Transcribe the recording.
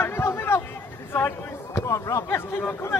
Middle, middle. Inside. Go on, Rob. Yes, keep it coming.